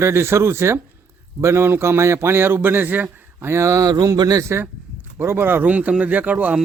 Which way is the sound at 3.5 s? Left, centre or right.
Right.